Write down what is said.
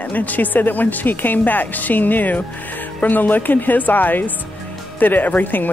And she said that when she came back, she knew from the look in his eyes that everything was